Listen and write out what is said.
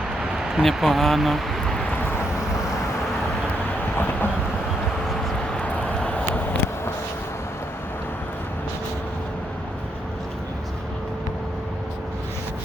Непогано.